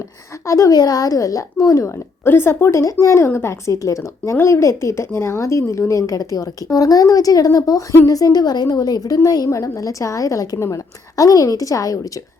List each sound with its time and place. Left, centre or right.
0.4 s a woman's voice: left